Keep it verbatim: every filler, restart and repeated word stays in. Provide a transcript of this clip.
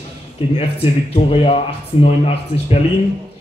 Gegen F C Viktoria achtzehnhundertneunundachtzig Berlin.